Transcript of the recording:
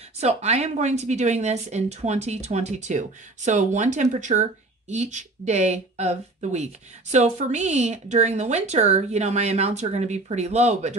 So I am going to be doing this in 2022. So one temperature each day of the week. So for me, during the winter, you know, my amounts are going to be pretty low, but